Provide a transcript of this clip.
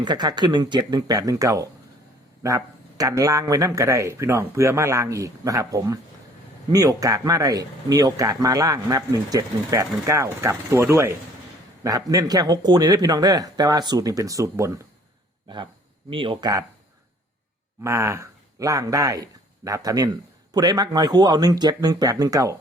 คักๆขึ้น17 18 19นะครับ กันล่างไว้น้ำก็ได้ พี่น้องเพื่อมาล่างอีกนะครับผม มีโอกาสมาได้ มีโอกาสมาล่างนะครับ17 18 19กลับตัวด้วย นะครับ เน้นแค่6คู่นี้เด้อพี่น้องเด้อแต่ว่าสูตรนี้เป็นสูตรบน นะครับ มีโอกาส มาล่างได้นะครับถ้าเน้นผู้ใดมักหน่อยคู่เอา17 18 19